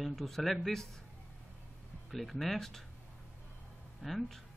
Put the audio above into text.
Going to select this, click next and